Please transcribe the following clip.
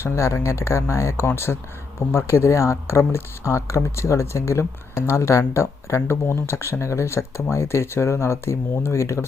അരങ്ങേറ്റക്കാരനായ Konstas ബുംറയ്ക്കെതിരെ ആക്രമിച്ച് കളിച്ചെങ്കിലും എന്നാൽ 2, 3 സെഷനുകളിൽ ശക്തമായ തിരിച്ചുവരവ് നടത്തി 3 വിക്കറ്റുകൾ.